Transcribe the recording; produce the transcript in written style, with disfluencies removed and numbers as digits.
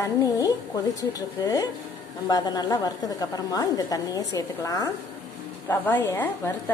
தண்ணி கொதிச்சிட்ருக்கு. நம்ம அதை நல்லா வறுத்ததுக்கப்புறமா இந்த தண்ணியை சேர்த்துக்கலாம். ரவாயை வறுத்த.